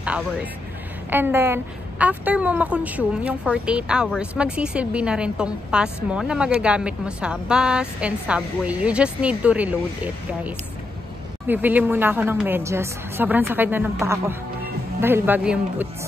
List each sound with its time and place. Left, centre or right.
0.0 s a woman's voice: centre